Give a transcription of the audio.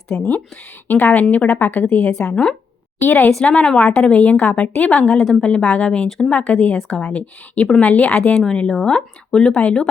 ఇంకా అవన్నీ కూడా పక్కకు తీసేసాను. ఈ రైస్లో మనం వాటర్ వేయం కాబట్టి బంగాళదుంపల్ని బాగా వేయించుకుని పక్కకు తీసేసుకోవాలి. ఇప్పుడు మళ్ళీ అదే నూనెలో ఉల్లిపాయలు,